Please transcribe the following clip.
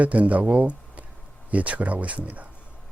된다고 예측을 하고 있습니다.